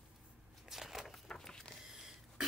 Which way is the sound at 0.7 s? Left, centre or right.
Centre.